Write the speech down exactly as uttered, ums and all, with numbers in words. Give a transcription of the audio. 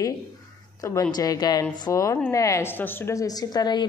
तो बन जाएगा N for nest. तो स्टूडेंट्स, इसी तरह ये।